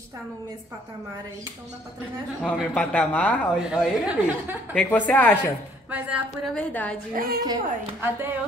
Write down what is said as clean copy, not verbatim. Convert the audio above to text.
Tá no mesmo patamar aí, então dá pra treinar junto. Ó, meu patamar, olha aí, Gabi. O que que você acha? Mas é a pura verdade, viu? Porque até eu